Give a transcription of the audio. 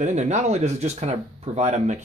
That in there, not only does it just kind of provide a